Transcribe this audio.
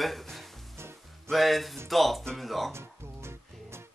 Vad är det för datum idag?